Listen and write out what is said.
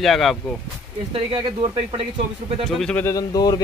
जाएगा आपको। इस तरीके के 2 रुपए की पड़ेगी, 24 रुपए दर्जन। 24 रुपए दर्जन, 2 रुपए।